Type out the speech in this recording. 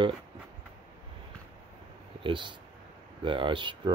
It's that I